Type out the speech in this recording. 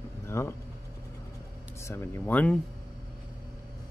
No. 71.